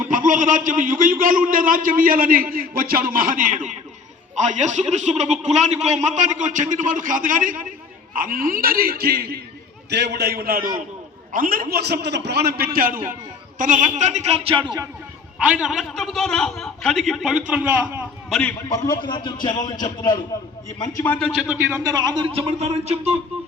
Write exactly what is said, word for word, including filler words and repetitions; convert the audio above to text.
పరలోక రాజ్యం యుగ యుగాలు ఉండే రాజ్యం ఇయ్యాలని వచ్చాడు మహనీయుడు. ఆ యేసుక్రీస్తు ప్రభు కులానికో మతానికో చెందినవాడు కాదు, కానీ అందరికీ దేవుడై ఉన్నాడు. అందరి కోసం తన ప్రాణం పెట్టాడు, తన రక్తాన్ని కార్చాడు. ఆయన రక్తం ద్వారా కడిగి పవిత్రంగా మరి పరలోక రాజ్యం చేరాలని చెప్తున్నాడు. ఈ మంచి మాటల చేత మీరందరూ ఆదరించబడతారని చెప్తూ.